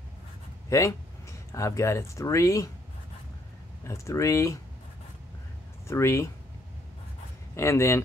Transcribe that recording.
Okay, I've got a 3, a 3, 3, and then